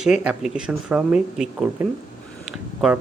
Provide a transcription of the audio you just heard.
Application ফর্মে click করবেন। করার।